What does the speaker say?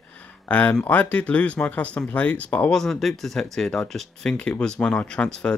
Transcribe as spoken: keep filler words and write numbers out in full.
Um, I did lose my custom plates, but I wasn't dupe detected. I just think it was when I transferred.